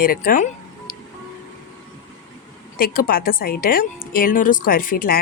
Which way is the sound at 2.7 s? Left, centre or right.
Left.